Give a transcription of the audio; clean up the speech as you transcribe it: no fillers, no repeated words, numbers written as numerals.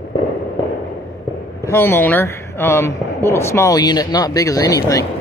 Homeowner, little small unit, not big as anything.